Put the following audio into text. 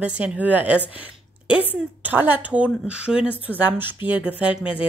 Bisschen höher ist. Ist ein toller Ton, ein schönes Zusammenspiel, gefällt mir sehr.